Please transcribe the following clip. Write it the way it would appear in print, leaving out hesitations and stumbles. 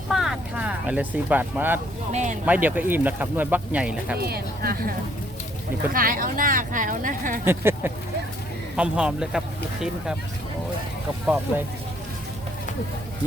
บาทค่ะ ไม้ละ4 บาทมา แม่น ไม้เดียวก็อิ่มแล้วครับหน่วยบักใหญ่แล้วครับ แม่นค่ะ นี่เป็น ขายเอาหน้าขายเอาหน้า หอมๆเลยครับลูกชิ้นครับโอ้ยกรอบๆเลย